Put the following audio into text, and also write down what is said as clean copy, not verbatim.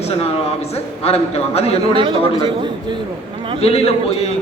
ஆஃபீஸை ஆரம்பிக்கலாம். அது என்னுடைய பவரில் இருக்கும். வெளியில் போய்.